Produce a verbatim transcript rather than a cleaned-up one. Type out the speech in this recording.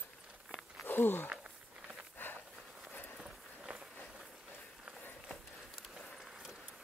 Фу.